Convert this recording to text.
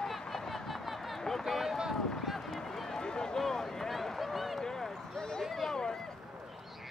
Go, Cam. Keep it going, yeah. Doing good. Keep going.